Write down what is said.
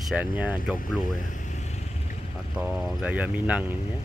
Desainnya joglo ya, atau gaya Minang ini ya.